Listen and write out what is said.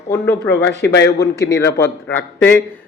অন্য প্রবাসী ভাই বোনকে নিরাপদ রাখতে।